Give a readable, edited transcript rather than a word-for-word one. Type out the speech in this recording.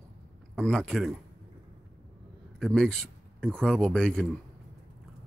I'm not kidding. It makes incredible bacon.